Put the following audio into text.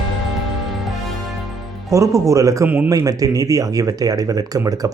பொறுப்பு கூறலுக்கும் உண்மை மற்றும் நீதி ஆகியவற்றை அடைவதற்கும் எடுக்கப்பட்ட.